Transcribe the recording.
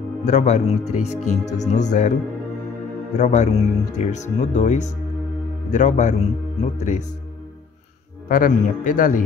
Drawbar 1 e 3 quintos no 0, drawbar 1 e 1 terço no 2 e drawbar 1 no 3. Para minha pedaleira.